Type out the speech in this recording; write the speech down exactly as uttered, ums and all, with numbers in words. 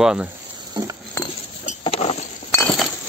Wane.